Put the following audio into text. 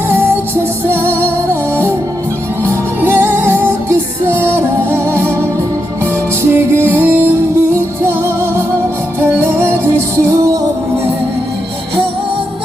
첫사랑, 내 끝사랑, 지금부터 달라질 수 없네.